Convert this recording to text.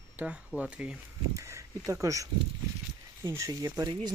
Та Латвії. І також інший є перевізник.